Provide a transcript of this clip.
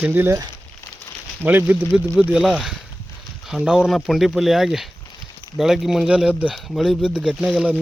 ತಿಂಡಿಲೆ ಮಳೆ ಬಿದ್ದು ಬಿದ್ದು ಬಿದ್ದು ಎಲ್ಲ ಹಂಡವ್ರನ್ನ ಪುಂಡಿ ಪಲ್ಯ ಆಗಿ ಬೆಳಗ್ಗೆ ಮುಂಜಾನೆ ಎದ್ದು ಮಳೆ ಬಿದ್ದು ಗಟ್ನ್ಯಾಗೆಲ್ಲ.